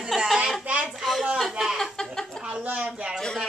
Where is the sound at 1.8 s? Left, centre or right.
Centre.